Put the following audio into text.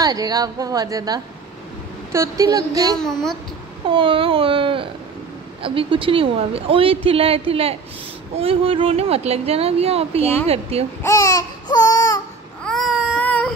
आ जाएगा आपको बहुत ज्यादा। चोटी लग गई मम्मा। ओए होए, अभी कुछ नहीं हुआ अभी। ओए थिला है थिला है, ओए होए रोने मत लग जाना अभी, आप यही करती हो।